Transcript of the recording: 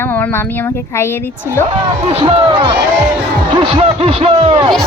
আমার মামি আমাকে খাইয়ে দিচ্ছিল। কৃষ্ণ কৃষ্ণ কৃষ্ণ।